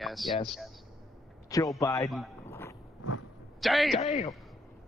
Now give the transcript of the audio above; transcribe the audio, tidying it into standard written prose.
Yes. Joe Biden. Damn! Damn.